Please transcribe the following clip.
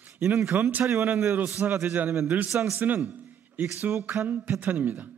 이는 검찰이 원하는 대로 수사가 되지 않으면 늘상 쓰는 익숙한 패턴입니다.